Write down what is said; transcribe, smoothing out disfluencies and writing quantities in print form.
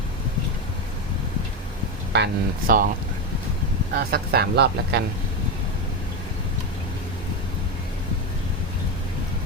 ปั่นสอง สัก3รอบแล้วกัน